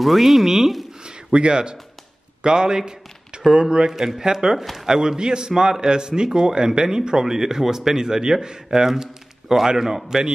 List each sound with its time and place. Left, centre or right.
0.0 s speech: centre
1.0 s a sound: right
2.4 s speech: right
3.9 s speech: centre
4.2 s speech: right